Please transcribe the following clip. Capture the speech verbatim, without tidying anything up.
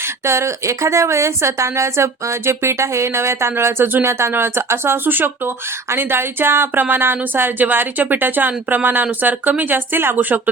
तर एखाद्या वेळेस तांदळाचं जे पीठ आहे नव्या तांदळाचं, जुन्या तांदळाचं असं असू शकतो आणि डाळीच्या प्रमाणानुसार, ज्वारीच्या पिठाच्या प्रमाणानुसार कमी जास्ती लागू शकतो.